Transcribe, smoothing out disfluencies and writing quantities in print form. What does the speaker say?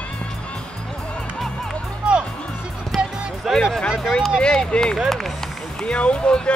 Ei, os caras estão em 3, hein? Não tinha um voltando.